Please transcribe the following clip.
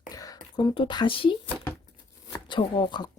그럼 또 다시 저거 갖고.